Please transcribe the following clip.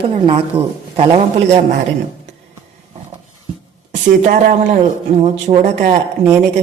నాకు తలవంపులుగా మారెను. సీతారాములను చూడక నేనిక.